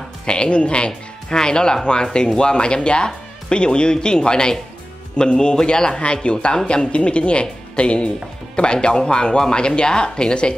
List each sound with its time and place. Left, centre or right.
0.3 s speech: left
6.9 s speech: left